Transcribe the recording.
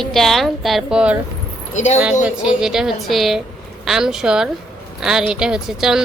এটা তারপর আর হচ্ছে যেটা হচ্ছে আমসর, আর এটা হচ্ছে।